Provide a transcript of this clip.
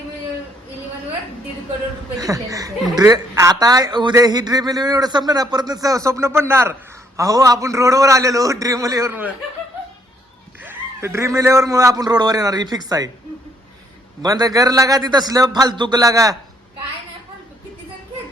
Eleven वर 1.5 करोड रुपये जिंकलेले होते. आता उद्या ही ड्रीम इलेव्हन एवढं संपलं ना, परत स्वप्न पडणार, अहो आपण रोडवर आलेलो ड्रीम इलेव्हन मुळे. ड्रीम इलेव्हन मुळे आपण रोडवर येणार, ही फिक्स आहे. बंद कर लागा ती तसलं फालतूक लागा. काय नाही फालतू, किती जण खेळतात.